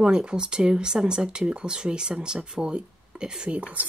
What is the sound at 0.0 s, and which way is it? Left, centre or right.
Speech, centre.